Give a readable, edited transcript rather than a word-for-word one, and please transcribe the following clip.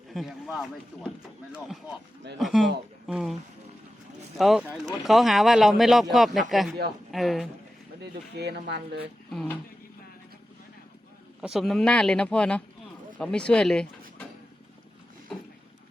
แสดงว่าไม่ตรวจไม่รอบคอบ ไม่รอบคอบ อืม เขาหาว่าเราไม่รอบคอบในการ เดียว เออ ไม่ได้ดูเกน้ำมันเลย อืม เขาสมน้ำหน้าเลยนะพ่อเนาะเขาไม่ช่วยเลย